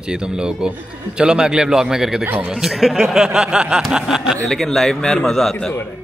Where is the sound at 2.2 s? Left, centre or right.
Right.